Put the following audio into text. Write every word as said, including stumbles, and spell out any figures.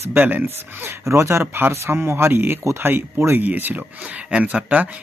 Balance. Roger ভারসাম্য হারিয়ে কোথায় পড়ে গিয়েছিল? অ্যান্সারটা।